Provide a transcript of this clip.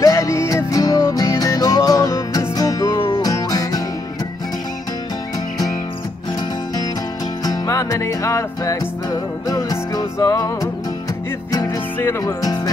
Baby, if you hold me, then all of this will go away. My many artifacts, the list goes on. If you just say the words.